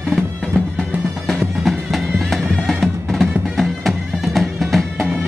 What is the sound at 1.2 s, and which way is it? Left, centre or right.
Music, centre.